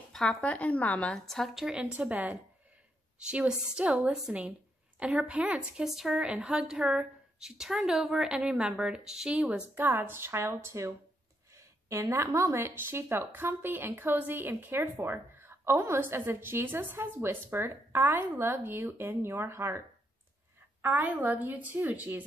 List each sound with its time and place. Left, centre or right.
0.1 s speech: centre
1.1 s a woman's voice: centre
1.7 s a woman's voice: centre
5.9 s a woman's voice: centre
9.4 s a woman's voice: right
9.8 s a woman's voice: right
20.8 s a woman's voice: right